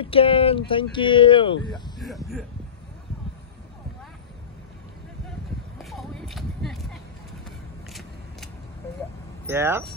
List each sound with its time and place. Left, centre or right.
0.0 s speech: centre
5.8 s a sound: centre
7.9 s vehicle: centre
9.5 s speech: centre